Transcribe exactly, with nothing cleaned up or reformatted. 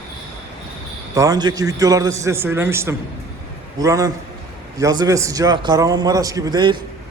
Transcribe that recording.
Daha önceki videolarda size söylemiştim. Buranın yazı ve sıcağı Kahramanmaraş gibi değil.